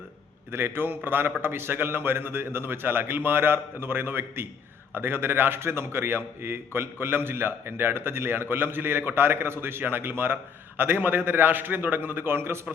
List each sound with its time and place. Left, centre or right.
0.5 s a man's voice: right